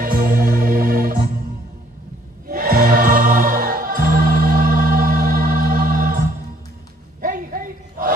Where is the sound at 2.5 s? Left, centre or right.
Right.